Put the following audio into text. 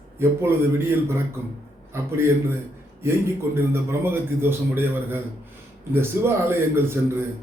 எப்பொழுது விடியல் பிறக்கும் அப்படி என்று ஏங்கிக் கொண்டிருந்த பிரம்மகத்தி தோஷம் உடையவர்கள் இந்த சிவ ஆலயங்கள் சென்று.